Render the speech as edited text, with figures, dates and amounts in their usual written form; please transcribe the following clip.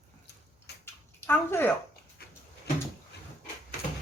탕수육.